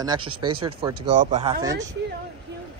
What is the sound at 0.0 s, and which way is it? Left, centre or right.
Speech, centre.